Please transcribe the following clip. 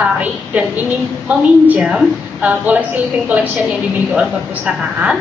Dan ingin meminjam koleksi living collection yang dimiliki oleh perpustakaan.